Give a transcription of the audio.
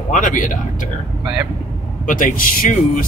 Want to be a doctor. Right. But they choose.